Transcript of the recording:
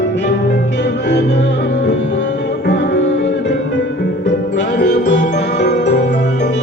ఇంకెవరో కాదు పరమ.